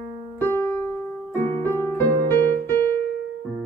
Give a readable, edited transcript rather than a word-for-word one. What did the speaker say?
(no speech)